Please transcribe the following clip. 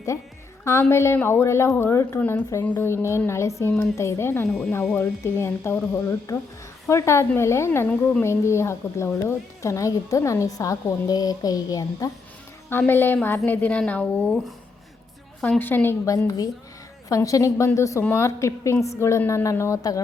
ಆಮೇಲೆ ಅವರೆಲ್ಲ ಹೊರಟರು. ನನ್ನ ಫ್ರೆಂಡು ಇನ್ನೇನು ನಾಳೆ ಸೀಮಂತ ಇದೆ, ನಾವು ಹೊರಡ್ತೀವಿ ಅಂತ ಅವ್ರು ಹೊರಟರು. ಹೊರಟಾದ್ಮೇಲೆ ನನಗೂ ಮೆಹಂದಿ ಹಾಕಿದ್ಲು ಅವಳು, ಚೆನ್ನಾಗಿತ್ತು. ನನಗೆ ಸಾಕು ಒಂದೇ ಕೈಗೆ ಅಂತ. ಆಮೇಲೆ ಮಾರನೇ ದಿನ ನಾವು ಫಂಕ್ಷನಿಗೆ ಬಂದ್ವಿ. ಫಂಕ್ಷನಿಗೆ ಬಂದು ಸುಮಾರು ಕ್ಲಿಪ್ಪಿಂಗ್ಸ್ಗಳನ್ನು ನಾನು.